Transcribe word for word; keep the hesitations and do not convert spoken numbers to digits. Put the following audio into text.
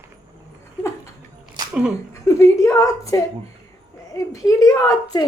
Video হচ্ছে, video হচ্ছে।